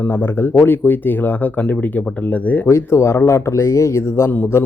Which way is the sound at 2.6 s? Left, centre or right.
Left.